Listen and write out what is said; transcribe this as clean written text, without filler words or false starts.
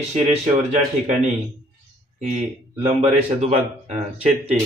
रेषेवर ज्या ठिकाणी ही लंबरेषा दुभाग छेदते.